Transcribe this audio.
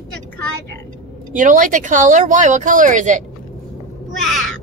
The color. You don't like the color? Why? What color is it? Brown.